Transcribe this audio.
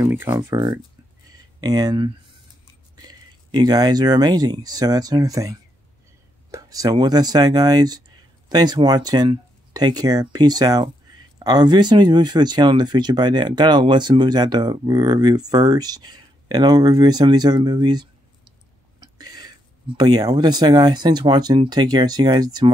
Me comfort, and you guys are amazing. So that's another thing. So with that said, guys, thanks for watching. Take care. Peace out. I'll review some of these movies for the channel in the future, but I got a list of movies I have to review first, and I'll review some of these other movies. But yeah, with that said, guys, thanks for watching. Take care. See you guys tomorrow.